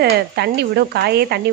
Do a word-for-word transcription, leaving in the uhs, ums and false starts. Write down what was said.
தண்ணி விடும், காயே தண்ணி.